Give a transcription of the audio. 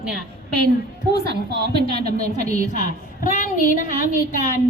เนี่ยเป็นผู้สั่งฟ้องเป็นการดำเนินคดีค่ะ ร่างนี้นะคะมีการ